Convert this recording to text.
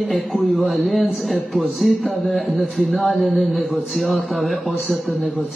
Ekuivalencë e pozitave në finalen e negociatave ose të.